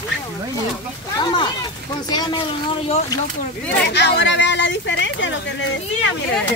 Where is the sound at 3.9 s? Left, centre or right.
Left.